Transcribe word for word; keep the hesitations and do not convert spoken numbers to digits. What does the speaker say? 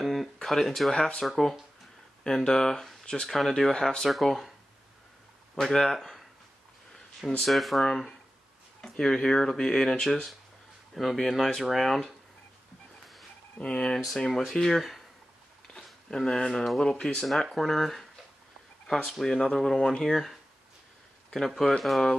And cut it into a half circle and uh, just kind of do a half circle like that. And so from here to here it'll be eight inches and it'll be a nice round. And same with here. And then a little piece in that corner, possibly another little one here. Gonna put a